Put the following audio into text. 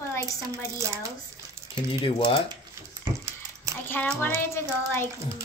Like somebody else. Can you do what? I kind of wanted to go like.